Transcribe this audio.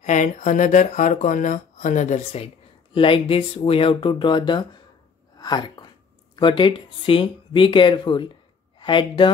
and another arc on another side. Like this we have to draw the arc. Got it? See, be careful. At the